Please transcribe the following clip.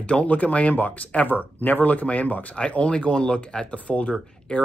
Don't look at my inbox ever. Never look at my inbox. I only go and look at the folder.